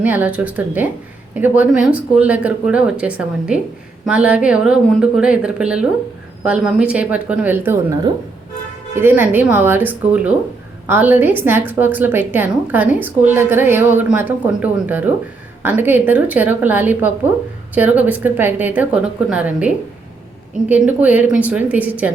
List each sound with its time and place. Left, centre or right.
0.0 s a woman's voice: centre